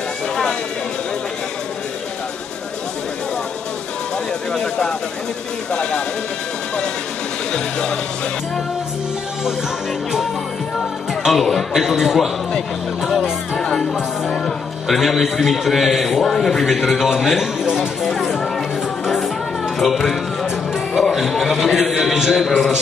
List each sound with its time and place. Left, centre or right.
4.6 s speech: centre
7.5 s speech: centre
11.2 s a man's voice: centre
13.6 s music: centre
14.9 s a man's voice: centre
17.6 s a sound: centre
19.0 s music: centre
19.8 s a man's voice: centre